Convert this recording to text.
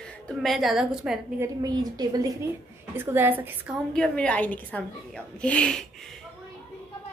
तो मैं ज़्यादा कुछ मेहनत नहीं कर रही, मैं ये जो टेबल दिख रही है इसको ज़रा सा खिसकाऊंगी और मेरे आईने के सामने ले आऊँगी।